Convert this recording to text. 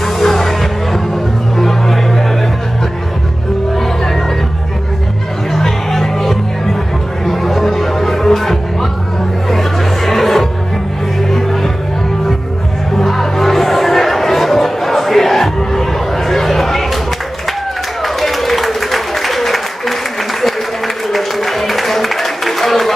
Köszönöm szépen, jól esett.